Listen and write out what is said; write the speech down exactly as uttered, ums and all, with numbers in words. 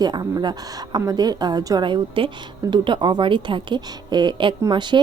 আমরা আমাদের জরায়ুতে দুটো ওভারি থাকে। এক মাসে।